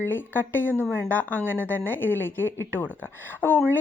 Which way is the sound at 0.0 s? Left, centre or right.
Left.